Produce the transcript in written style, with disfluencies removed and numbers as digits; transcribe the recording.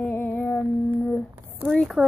And 3 crow.